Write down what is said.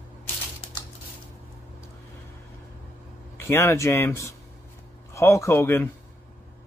Kiana James, Hulk Hogan.